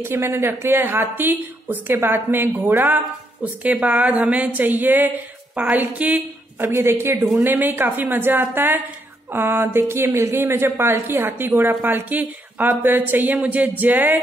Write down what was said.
देखिए मैंने रख लिया है हाथी, उसके बाद में घोड़ा, उसके बाद हमें चाहिए पालकी। अब ये देखिए ढूंढने में ही काफी मजा आता है। देखिए मिल गई मुझे पालकी, हाथी घोड़ा पालकी। अब चाहिए मुझे जय।